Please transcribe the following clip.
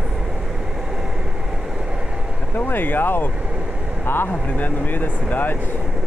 É tão legal a árvore, né, no meio da cidade.